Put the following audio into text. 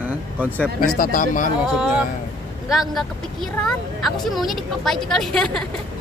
Konsep Pesta taman maksudnya. Nggak kepikiran. Aku sih maunya di klub aja kali ya.